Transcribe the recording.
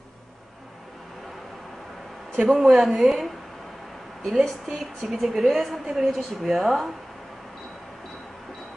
재봉 모양은 elastic 지그재그를 선택을 해주시고요.